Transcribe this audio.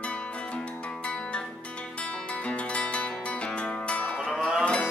Vámonos.